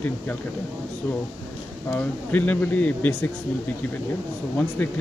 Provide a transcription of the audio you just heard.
In Calcutta. So preliminary basics will be given here. So once they